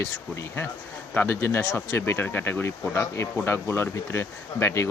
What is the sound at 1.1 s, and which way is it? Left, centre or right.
Speech, left.